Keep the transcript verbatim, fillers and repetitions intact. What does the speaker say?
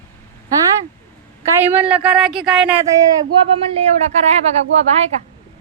हा, काही म्हणलं करा की काय नाही. आता हे गोबा म्हणलं एवढा करा. हे बघा, गोबा आहे का?